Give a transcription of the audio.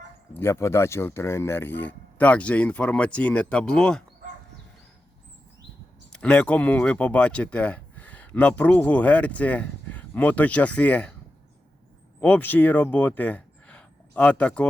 Для подачі електроенергії. Також інформаційне табло, на якому ви побачите напругу, герці, моточаси общої роботи, а також.